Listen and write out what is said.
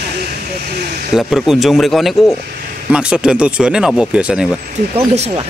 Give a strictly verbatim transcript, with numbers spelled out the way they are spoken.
Lah, berkunjung mriku niku maksud dan tujuannya napa biasanya, Mbah? Duka nggih salat.